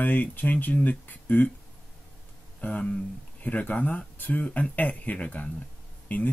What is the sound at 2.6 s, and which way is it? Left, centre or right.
Speech, left.